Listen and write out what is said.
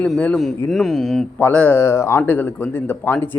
மேலும் இன்னும் பல ஆண்டுகளுக்கு வந்து இந்த பாண்டிச்சேரி.